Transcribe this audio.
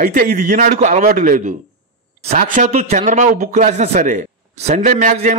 అయితే ఇది ఈనాడుకు అలవాటు లేదు. సాక్షాత్తు చంద్రబాబు బుక్ రాసినా సరే సండే మ్యాగజైన్.